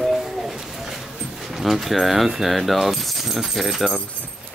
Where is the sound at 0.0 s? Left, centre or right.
Centre.